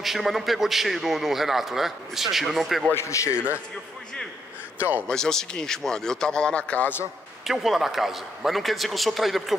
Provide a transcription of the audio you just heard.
Tiro, mas não pegou de cheio no Renato, né? Esse tiro não pegou, acho que de cheio, né? Conseguiu fugir. Então, mas é o seguinte, mano, eu tava lá na casa, que eu vou lá na casa, mas não quer dizer que eu sou traíra, porque eu